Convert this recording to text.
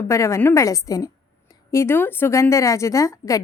ಗೊಬ್ಬರವನ್ನು ಬಳಸ್ತೇನೆ. ಇದು ಸುಗಂಧರಾಜದ ಗಡ್ಡೆ.